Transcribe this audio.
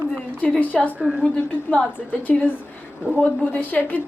Через час тут буде 15, а через год буде ще 15.